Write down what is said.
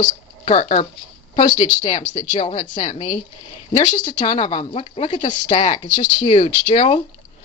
Postcard or postage stamps that Jill had sent me. And there's just a ton of them. Look at the stack. It's just huge. Jill,